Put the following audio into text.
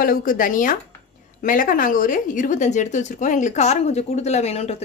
அளவுக்கு தனியா, மிளகாய் நாங்கள் ஒரு 25 எடுத்து வச்சுருக்கோம். எங்களுக்கு காரம் கொஞ்சம் கூடுதலாக வேணுன்றதுக்கு.